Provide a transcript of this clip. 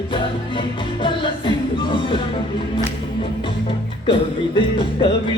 കവിത.